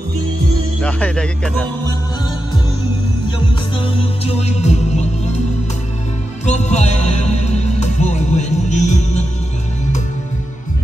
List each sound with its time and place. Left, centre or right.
0.7 s music: centre
3.8 s music: left
6.4 s music: left